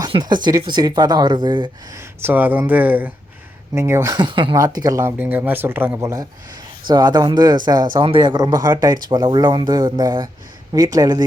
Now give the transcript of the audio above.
வந்தால் சிரிப்பு சிரிப்பாக தான் வருது. ஸோ அது வந்து நீங்கள் மாற்றிக்கலாம் அப்படிங்கிற மாதிரி சொல்கிறாங்க போல். ஸோ அதை வந்து சௌந்தர்யாவுக்கு ரொம்ப ஹர்ட் ஆயிடுச்சு போல். உள்ளே வந்து இந்த வீட்டில் எழுதி.